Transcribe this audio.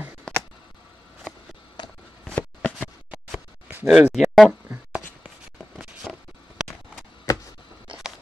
There's the out.